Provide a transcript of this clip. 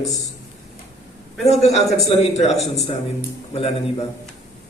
Pero hanggang acads lang yung interactions namin, wala nang iba.